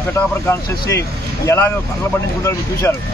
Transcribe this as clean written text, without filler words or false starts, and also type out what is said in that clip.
Pithapuram constituency ఎలాగ పంటలు పండించుకుంటారో మీరు చూశారు.